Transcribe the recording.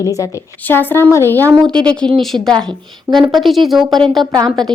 जाते. शास्त्रामध्ये या मूर्ती देखील निषिद्ध आहे. गणपतीची जोपर्यंत प्राण.